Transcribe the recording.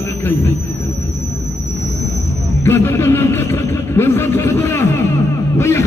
Ga dabban nan wanzan ka kabara.